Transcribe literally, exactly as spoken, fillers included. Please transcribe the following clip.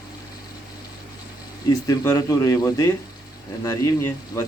Із температурою води на рівні.